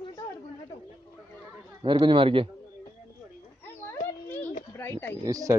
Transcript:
നേരെ കുഞ്ഞു മാറിക്കേ. ഈ.